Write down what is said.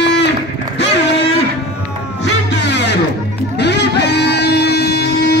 Dewi Guntur.